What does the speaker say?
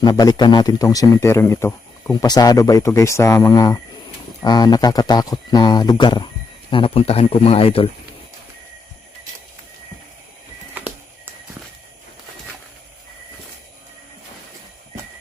Nabalikan natin tong sementeryong ito. Kung pasado ba ito guys sa mga nakakatakot na lugar na napuntahan ko mga idol.